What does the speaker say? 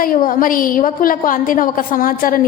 మరి యువకులకు అందిన ఒక సమాచారం.